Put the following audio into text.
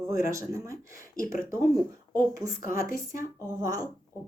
Вираженими і при тому опускатися овал.